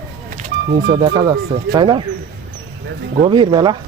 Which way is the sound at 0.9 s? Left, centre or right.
Centre.